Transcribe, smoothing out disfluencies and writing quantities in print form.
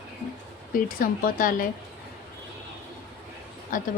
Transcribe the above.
पीठ संपत आलं आहे आता.